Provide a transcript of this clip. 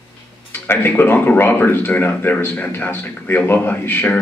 I think what Uncle Robert is doing out there is fantastic. The aloha he shares.